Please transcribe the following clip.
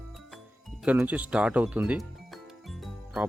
ఇక్కడ నుంచి స్టార్ట్ అవుతుంది.